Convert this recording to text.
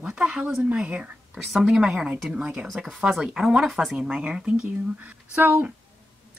What the hell is in my hair? There's something in my hair and I didn't like it. It was like a fuzzy. I don't want a fuzzy in my hair. Thank you. So